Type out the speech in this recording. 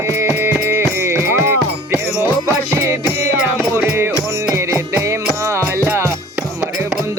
প্রেম ফাঁসি দিয়া মোরে অন্যের দে মালা, আমার বন্ধু।